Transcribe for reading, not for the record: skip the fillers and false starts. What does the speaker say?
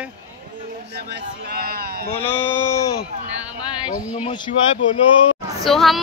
बोलो, ओम नमः शिवाय बोलो। सो हम।